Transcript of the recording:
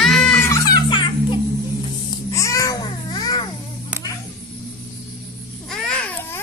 Sakit.